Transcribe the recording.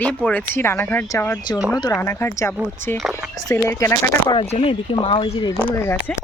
বেরিয়ে পড়েছি রানাঘাট যাওয়ার জন্য। তো রানাঘাট যাব হচ্ছে সেলের কেনাকাটা করার জন্য। এদিকে মা ওই যে রেডি হয়ে গেছে।